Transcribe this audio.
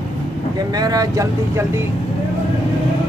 कि मेरा जल्दी जल्दी।